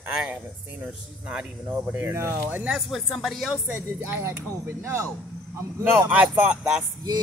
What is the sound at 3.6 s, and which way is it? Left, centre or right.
Speech, right.